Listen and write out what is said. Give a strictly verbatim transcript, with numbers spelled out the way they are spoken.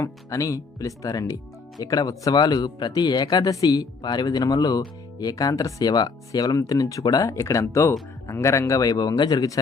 అని పిలుస్తారండి. ఇక్కడ ఉత్సవాలు ప్రతి ఏకాదశి పారివ దినముల్లో ఏకాంతర సేవ సేవల నుంచి కూడా ఇక్కడ ఎంతో అంగరంగ వైభవంగా జరుగుతాయి.